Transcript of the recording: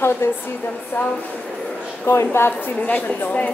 How they see themselves going back to the United States.